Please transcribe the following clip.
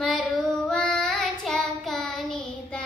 మరువా చకని.